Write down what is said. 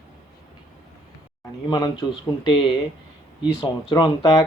కానీ మనం చూసుకుంటే ఈ సంవత్సరం అంతా.